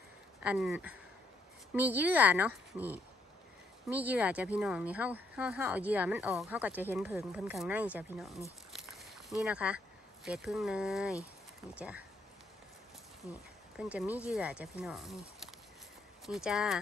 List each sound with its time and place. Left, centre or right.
0.4 s speech: centre
13.3 s speech: centre